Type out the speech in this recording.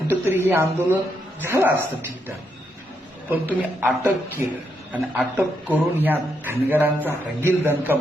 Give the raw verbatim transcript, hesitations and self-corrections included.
कुठंतरी हे आंदोलन झालं असतं ठीकठाक, पण तुम्ही अटक केलं आणि अटक करून या धनगरांचा रंगील दणका.